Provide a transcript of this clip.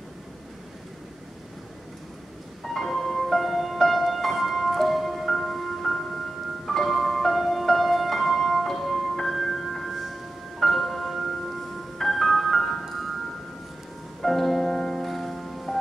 (no speech)